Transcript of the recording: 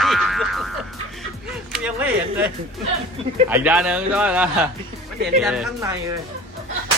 ยังไม่เห็นเลย อีกด้านหนึ่งด้วยนะ มันเห็นยันข้างในเลย